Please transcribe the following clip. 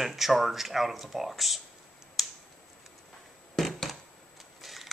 Charged out of the box.